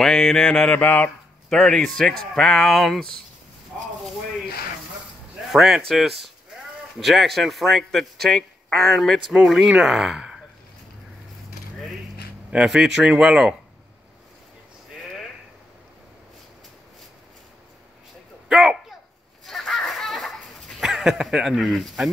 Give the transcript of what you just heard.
Weighing in at about 36 pounds, Francis Jackson Frank the Tank Iron Mitts Molina. Ready? And featuring Wello. Go! I knew.